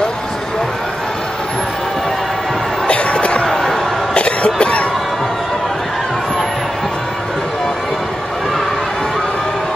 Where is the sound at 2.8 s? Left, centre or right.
Left.